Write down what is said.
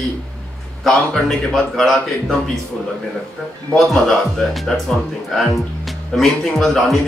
काम करने के बाद घर आके एकदम पीसफुल लगने लगता है, बहुत मज़ा आता है। That's one thing. And the main thing was Rani.